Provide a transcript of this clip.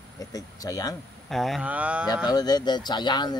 Este Chayanne. Ah. Ya pero de Chayanne.